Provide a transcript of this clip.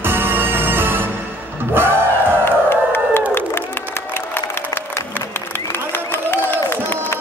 ありがとうございました。